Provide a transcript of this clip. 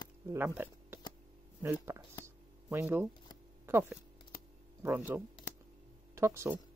Lampent, Nosepass, Wingull, Coffee, Bronzor, Toxel.